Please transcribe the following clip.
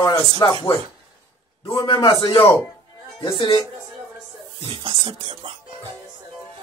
Wanna slap way. Do remember say yo, you see the 5th of September.